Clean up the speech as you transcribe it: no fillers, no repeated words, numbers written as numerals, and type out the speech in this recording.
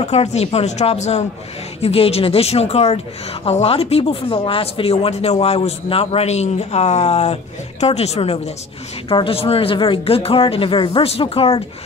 Cards in the opponent's drop zone, you gauge an additional card. A lot of people from the last video wanted to know why I was not running Darkness Rune over this. Darkness Rune is a very good card and a very versatile card.